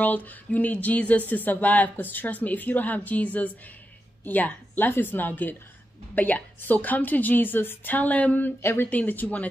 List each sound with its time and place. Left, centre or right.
0.0 s a woman's voice: left